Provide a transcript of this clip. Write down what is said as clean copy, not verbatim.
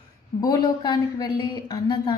భూలోకానికి వెళ్ళి అన్నదానం.